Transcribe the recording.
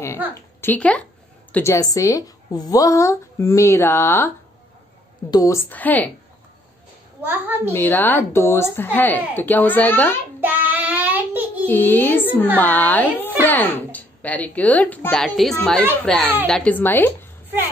हैं। ठीक है, तो जैसे वह मेरा दोस्त है, वह मेरा दोस्त है, तो क्या हो जाएगा? That is my friend. Very good, that is my friend, that is my.